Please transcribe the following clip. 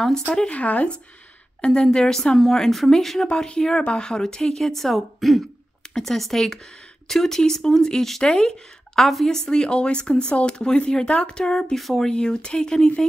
That it has. And then there's some more information about here about how to take it. So it says take 2 teaspoons each day. Obviously, always consult with your doctor before you take anything.